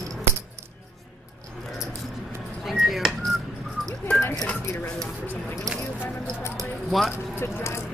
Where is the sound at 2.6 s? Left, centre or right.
Centre.